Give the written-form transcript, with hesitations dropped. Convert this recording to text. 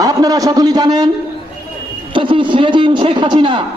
আপনারা সকলেই জানেন, ফ্যাসিস্ট রেজিম শেখ হাসিনা।